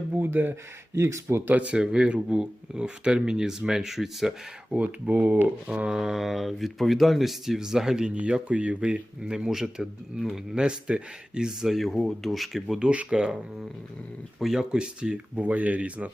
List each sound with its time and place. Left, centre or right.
0.1 s speech: right
0.9 s speech: right
1.5 s speech: right; by 4.4 s centre
4.7 s speech: right
5.6 s speech: right
6.0 s speech: centre
8.1 s speech: right
11.8 s speech: centre
12.8 s speech: right
14.3 s speech: centre
15.4 s speech: right